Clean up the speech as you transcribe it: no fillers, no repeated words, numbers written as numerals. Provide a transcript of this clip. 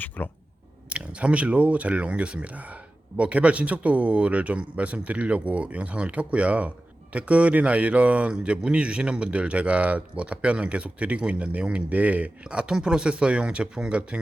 시끄러. 사무실로 자리를 옮겼습니다. 뭐 개발 진척도를 좀 말씀드리려고 영상을 켰고요. 댓글이나 이런 이제 문의 주시는 분들 제가 뭐 답변은 계속 드리고 있는 내용인데, 아톰 프로세서용 제품 같은